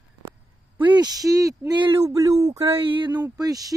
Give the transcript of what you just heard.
Пишіть "не люблю Україну", пишіть.